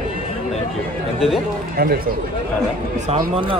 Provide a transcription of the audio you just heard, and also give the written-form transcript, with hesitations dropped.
Thank you. ఎంత ఇది? 100 sir. Salmon.